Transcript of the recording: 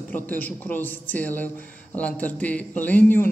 Protežu kroz cijelu L'Interdit liniju.